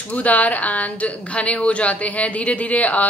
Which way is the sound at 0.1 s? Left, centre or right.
Left.